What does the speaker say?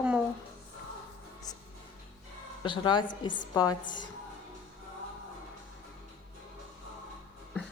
Жрать и спать.